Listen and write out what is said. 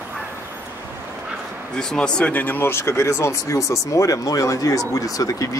Здесь у нас сегодня немножечко горизонт слился с морем, но я надеюсь, будет все-таки видно.